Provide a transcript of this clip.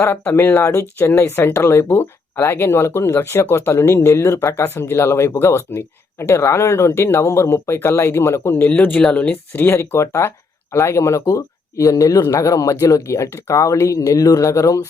Tamil Nadu, Chennai central వైపు, అలాగే మనకు దక్షిణ కోస్తాలోని నెల్లూరు, ప్రకాశం జిల్లాల వైపుగా వస్తుంది. అంటే రానున్నటువంటి నవంబర్ 30 కల్లా ఇది మనకు నెల్లూరు జిల్లాలోని శ్రీహరికోట, అలాగే మనకు ఈ నెల్లూరు నగరం మధ్యలోకి, అంటే కావలి, నెల్లూరు నగరం,